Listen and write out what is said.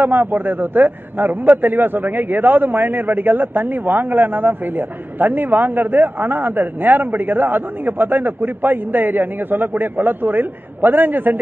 போறதை தவிர்த்து நான் ரொம்ப தெளிவாக சொல்றேங்க, ஏதாவது மழைநீர் வடிகால்ல தண்ணி வாங்கலைன்னா தான் ஃபெயிலியர். தண்ணி வாங்குறது, ஆனா அந்த நேரம் பிடிக்கிறது. அதுவும் நீங்க பார்த்தா இந்த குறிப்பா இந்த ஏரியா நீங்க சொல்லக்கூடிய கொளத்தூரில் 15 சென்டிமீட்டர்.